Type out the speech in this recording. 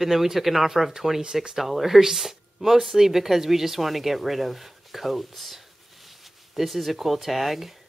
And then we took an offer of $26. Mostly because we just want to get rid of coats. This is a cool tag.